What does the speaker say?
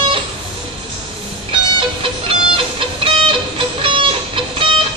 (no speech)